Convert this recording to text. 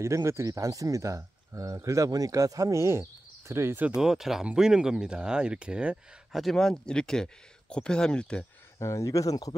이런 것들이 많습니다. 그러다 보니까 삼이 들어 있어도 잘 안 보이는 겁니다. 이렇게. 하지만 이렇게 고패삼일 때, 이것은